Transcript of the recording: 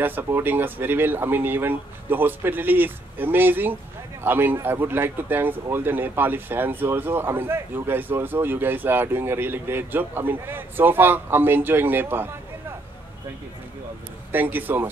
Are supporting us very well. I mean, even the hospitality is amazing. I mean, I would like to thank all the Nepali fans also. I mean, you guys also. You guys are doing a really great job. I mean, so far I'm enjoying Nepal. Thank you, thank you all. Thank you so much.